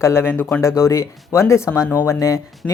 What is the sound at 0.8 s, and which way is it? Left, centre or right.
Speech, left.